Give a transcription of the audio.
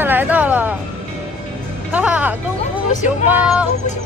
来到了，哈哈，功夫熊猫。